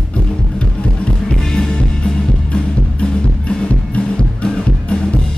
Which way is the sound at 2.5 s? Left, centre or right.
Left.